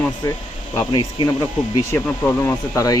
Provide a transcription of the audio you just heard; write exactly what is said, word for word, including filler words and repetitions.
আছে বা আপনার স্কিন আপনার খুব বেশি আপনার প্রবলেম আছে, তারা।